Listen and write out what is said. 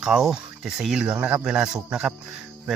เขาจะสีเหลืองนะครับ เวลาสุกนะครับ